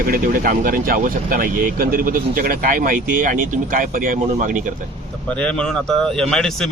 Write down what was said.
तेवढे कामगारांची आवश्यकता नाहीये. एकंदरीत तुमच्याकडे काय माहिती आहे आणि तुम्ही काय पर्याय म्हणून मागणी करताय? तर पर्याय म्हणून आता MIDC.